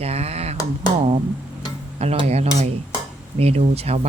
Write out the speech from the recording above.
จ้าหอมๆ อร่อยอร่อย เมนูชาวบ้าน